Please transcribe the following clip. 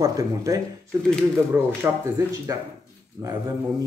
Foarte multe, sunt în jur de vreo 70, dar noi avem